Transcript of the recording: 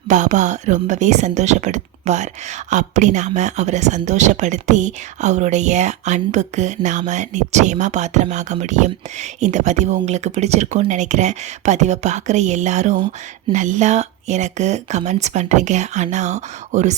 பாபா ரொம்பவே சந்தோஷப்படுவார். அப்படி நாம் அவரை சந்தோஷப்படுத்தி அவருடைய அன்புக்கு நாம் நிச்சயமாக பாத்திரமாக முடியும். இந்த பதிவு உங்களுக்கு பிடிச்சிருக்கும்னு நினைக்கிறேன். பதிவை பார்க்குற எல்லாரும் நல்லா எனக்கு கமெண்ட்ஸ் பண்ணுறீங்க. ஆனால் ஒரு